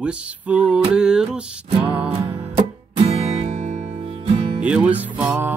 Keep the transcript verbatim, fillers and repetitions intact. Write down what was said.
Wistful little star, it was far.